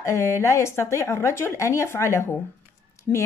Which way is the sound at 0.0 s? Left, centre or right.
Left.